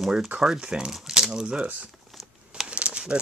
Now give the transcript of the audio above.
Weird card thing. What the hell is this?